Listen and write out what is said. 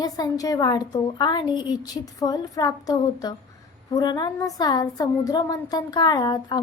संचय वाढतो आणि इच्छित फल प्राप्त होतं. पुराणांनुसार समुद्रमंथन काळात.